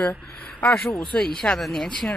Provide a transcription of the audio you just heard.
25岁以下的年轻人。